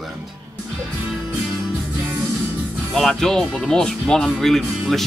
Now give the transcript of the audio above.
Well, I don't, but the most one I'm really listening